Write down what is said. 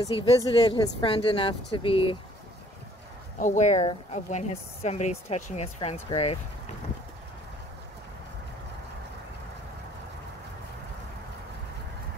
He visited his friend enough to be aware of when somebody's touching his friend's grave.